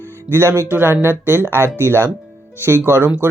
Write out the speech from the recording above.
দিলাম একটু রান্নার তেল আর দিলাম সেই গরম করে।